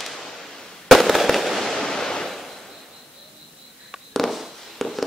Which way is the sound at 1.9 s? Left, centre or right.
Centre.